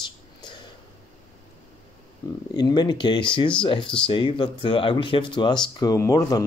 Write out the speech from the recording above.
In many cases, I have to say that I will have to ask more than